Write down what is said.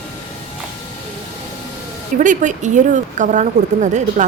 ഇവിടെ ഇപ്പോൾ ഈ ഒരു കവറാണ് കൊടുക്കുന്നത്. ഇത്.